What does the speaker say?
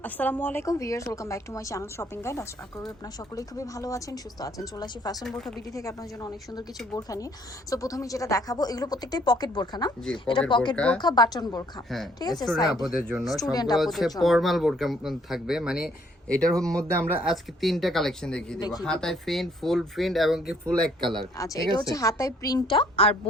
আসসালামু আলাইকুম viewers, welcome back to my channel Shopping Guide. আশা করি আপনারা সকলেই খুবই ভালো আছেন, সুস্থ আছেন। চলে আসি ফ্যাশন বোরখা বিডি থেকে আপনার জন্য অনেক সুন্দর কিছু বোরখা নিয়ে। সো প্রথমে যেটা দেখাবো, এগুলো প্রত্যেকটাই পকেট বোরখা না? জি, এটা পকেট বোরখা, বাটন বোরখা। হ্যাঁ, ঠিক আছে, স্টুডেন্ট আপুদের জন্য সবগুলো হচ্ছে ফরমাল বোরখা থাকবে। মানে এটার মধ্যে আমরা আজকে তিনটা কালেকশন দেখিয়ে দিব, হাতায় প্রিন্ট, ফুল প্রিন্ট এবং কি ফুল এক কালার। আচ্ছা, এটা হচ্ছে হাতায় প্রিন্টটা আর।